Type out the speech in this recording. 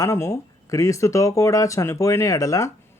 మనము క్రీస్తుతో కూడా చనిపోయిన ఎడల.